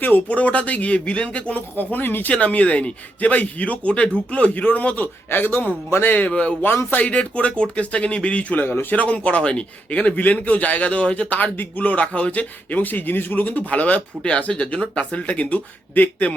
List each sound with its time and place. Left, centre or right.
0.3 s a man's voice: left
1.8 s a man's voice: left
2.3 s a man's voice: left
5.3 s a man's voice: left
5.9 s a man's voice: left
6.1 s a man's voice: left
8.6 s a man's voice: left
9.0 s a man's voice: left